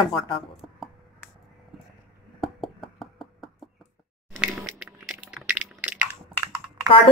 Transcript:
போட்டால் போதும்.